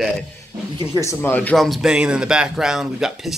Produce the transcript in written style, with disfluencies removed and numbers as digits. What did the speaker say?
You can hear some drums banging in the background. We've got